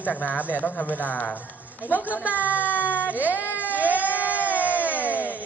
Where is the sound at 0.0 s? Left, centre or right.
Left.